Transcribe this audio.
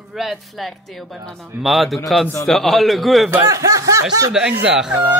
Red Flag Deo bei Männer. Ma du kanns der alleguer, well ech soen der eng Saach.